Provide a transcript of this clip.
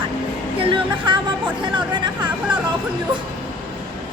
อย่าลืมนะคะมาบทให้เราด้วยนะคะเพราะเรารอคุณอยู่